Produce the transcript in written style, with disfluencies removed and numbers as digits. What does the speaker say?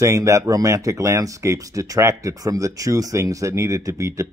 Saying that romantic landscapes detracted from the true things that needed to be depicted.